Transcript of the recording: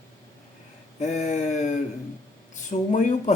Сумою.